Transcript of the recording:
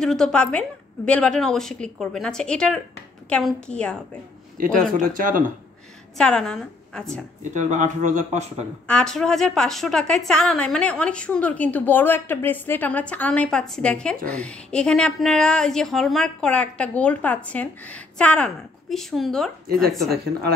দ্রুত পাবেন, bell button অবশ্যই ক্লিক করবেন। আচ্ছা, এটার কেমন কি হবে? এটা আসলে 4 আনা। 4 আনা না? আচ্ছা, এটা 18,500 টাকা। 18,500 টাকায় 4 আনায়, মানে অনেক সুন্দর কিন্তু বড় একটা ব্রেসলেট আমরা 4 আনায় পাচ্ছি। দেখেন এখানে আপনারা যে হলমার্ক করা একটা গোল্ড পাচ্ছেন, 4 আনা, খুবই সুন্দর। এই যে একটা দেখেন।